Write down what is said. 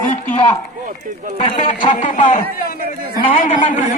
किया। प्रत्येक छक्के पर महेंद्र मंत्री।